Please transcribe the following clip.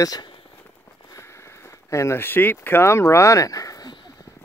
And the sheep come running.